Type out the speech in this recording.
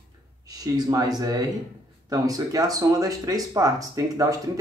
X mais R. Então, isso aqui é a soma das três partes. Tem que dar os